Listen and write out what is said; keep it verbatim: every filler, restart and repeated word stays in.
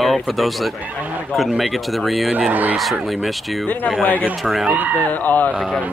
For those that couldn't make it to the reunion, we certainly missed you. We had a good turnout. Um,